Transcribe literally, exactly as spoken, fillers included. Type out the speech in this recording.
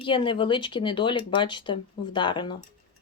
Є невеличкий недолік, бачите, вдарено.